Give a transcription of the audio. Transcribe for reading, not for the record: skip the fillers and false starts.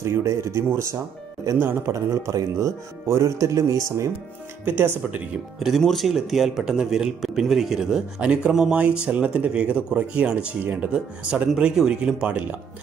സ്ത്രീയുടെ രതിമൂർച്ച എന്നാണ് പഠനങ്ങൾ പറയുന്നത്. ഓരോരുത്തരിലും ഈ സമയം വ്യത്യാസപ്പെട്ടിരിക്കും. രതിമൂർച്ചയിലെത്തിയാൽ പെട്ടെന്ന് വിരൽ പിൻവലിക്കരുത്. അനുക്രമമായി ചലനത്തിന്റെ വേഗത കുറയ്ക്കുകയാണ് ചെയ്യേണ്ടത്. സഡൻ ബ്രേക്ക് ഒരിക്കലും പാടില്ല.